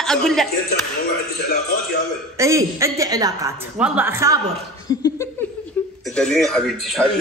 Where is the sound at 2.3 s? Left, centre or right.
Centre.